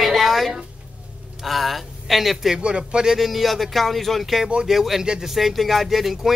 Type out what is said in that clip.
Wide. And if they would have put it in the other counties on cable, they and did the same thing I did in Queens.